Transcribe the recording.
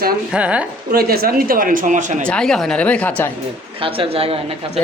হ্যাঁ হ্যাঁ উড়াইতে চান নিতে পারেন, সমস্যা নাই। জায়গা হয় না রে ভাই খাঁচায়। খাঁচার জায়গা হয় না, খাঁচা।